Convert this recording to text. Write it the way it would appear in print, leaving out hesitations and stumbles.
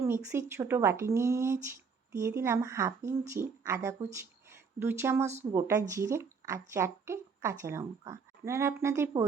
মিক্সির ছোটো বাটি নিয়ে নিয়েছি, দিয়ে দিলাম হাফ ইঞ্চি আদা কুচি, 2 চামচ গোটা জিরে আর 4টে কাঁচা লঙ্কা। আপনারা আপনাদের।